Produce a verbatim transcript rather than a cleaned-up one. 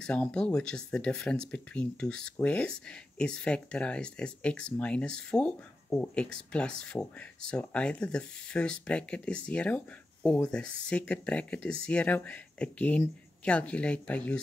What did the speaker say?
Example, which is the difference between two squares, is factorized as x minus four or x plus four. So either the first bracket is zero or the second bracket is zero. Again, calculate by using